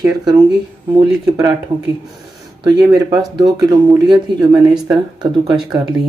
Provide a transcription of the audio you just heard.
Share करूंगी मूली के पराठों की। तो ये मेरे पास 2 किलो मूलियाँ थी जो मैंने इस तरह कद्दूकश कर ली।